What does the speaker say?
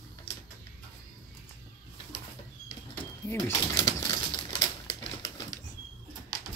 Maybe some treats.